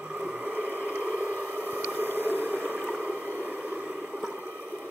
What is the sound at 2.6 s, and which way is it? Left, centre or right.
Boat, right.